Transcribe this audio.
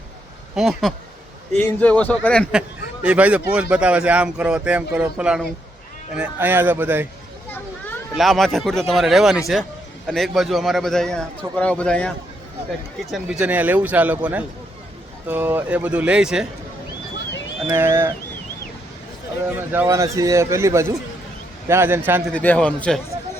હું એ એન્જોય ઓછો કરે ને એ ભાઈ તો પોસ્ટ બતાવે છે, આમ કરો, તેમ કરો, ફલાણું. અને અહીંયા તો બધા, એટલે આ માથાકૂટ તો તમારે રહેવાની છે. અને એક બાજુ અમારા બધા અહીંયા છોકરાઓ બધા અહીંયા કંઈક કિચન બીચન અહીંયા લેવું છે આ લોકોને, તો એ બધું લે છે. અને હવે અમે જવાના છીએ પેલી બાજુ, ત્યાં જઈને શાંતિથી બેસવાનું છે.